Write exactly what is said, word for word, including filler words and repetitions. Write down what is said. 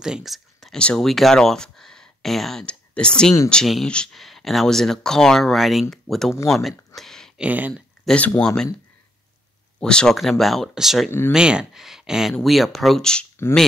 Things. And so we got off, and the scene changed, and I was in a car riding with a woman. And this woman was talking about a certain man, and we approached men.